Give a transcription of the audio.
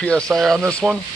PSI on this one.